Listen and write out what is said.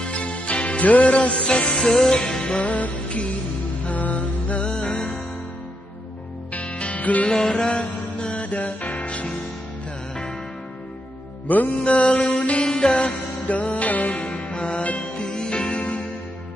Terasa semakin hangat gelora nada cinta mengalun indah dalam hati.